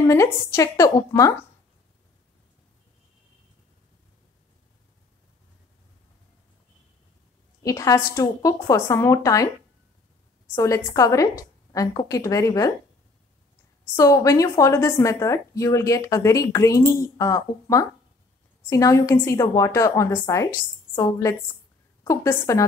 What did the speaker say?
Minutes, check the upma. It has to cook for some more time. So let's cover it and cook it very well. So when you follow this method, you will get a very grainy upma. See, now you can see the water on the sides. So let's cook this for another